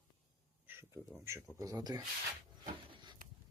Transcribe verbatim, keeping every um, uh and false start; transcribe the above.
Що тут вам ще показати?